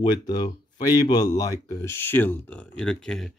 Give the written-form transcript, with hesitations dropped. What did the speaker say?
With the favor like a shield 이렇게.